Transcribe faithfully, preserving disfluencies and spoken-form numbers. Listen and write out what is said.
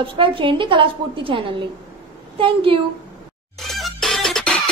Subscribe చేయండి కళాస్ఫూర్తి ఛానల్ని. Thank you.